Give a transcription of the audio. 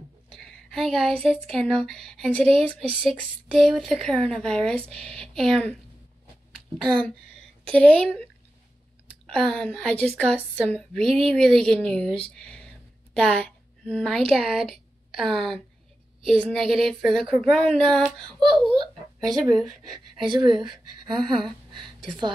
Hi guys, it's Kendall, and today is my 6th day with the coronavirus, and today I just got some really, really good news that my dad is negative for the corona. Whoa, where's the roof? Where's the roof? Uh-huh.